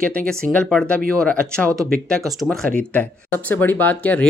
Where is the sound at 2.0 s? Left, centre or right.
Centre.